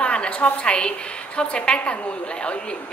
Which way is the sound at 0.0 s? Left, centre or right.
Left.